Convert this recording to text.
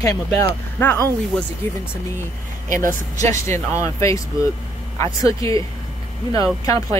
Came about, not only was it given to me in a suggestion on Facebook, I took it, you know, kind of played.